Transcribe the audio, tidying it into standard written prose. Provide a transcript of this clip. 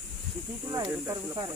Di situlah ya besar-besar.